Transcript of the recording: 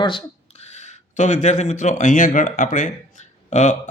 છે? તો વિદ્યાર્થી મિત્રો, અહીંયા આગળ આપણે.